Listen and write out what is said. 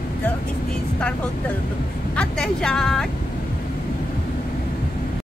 De estar voltando. Até já!